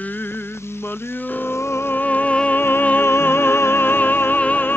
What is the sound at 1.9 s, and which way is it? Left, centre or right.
Music, left.